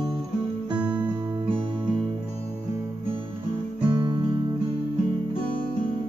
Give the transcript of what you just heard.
(no speech)